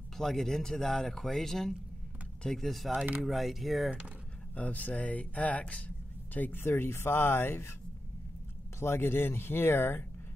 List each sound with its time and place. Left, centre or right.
0.2 s speech: centre
4.6 s speech: left
6.6 s speech: left
8.7 s speech: left